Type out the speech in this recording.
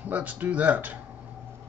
Let's do that.